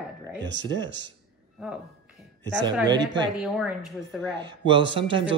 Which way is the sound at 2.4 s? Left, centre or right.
Centre.